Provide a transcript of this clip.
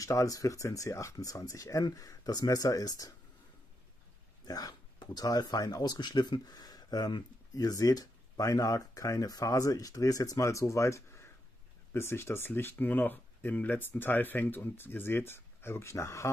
Stahl ist 14C28N. Das Messer ist ja brutal fein ausgeschliffen. Ihr seht beinahe keine Fase. Ich drehe es jetzt mal so weit, bis sich das Licht nur noch im letzten Teil fängt und ihr seht wirklich eine